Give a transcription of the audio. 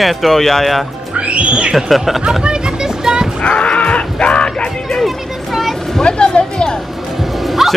Can't throw Yaya. I'm gonna get this done. Got DJ. Give me this rice. Where's Olivia?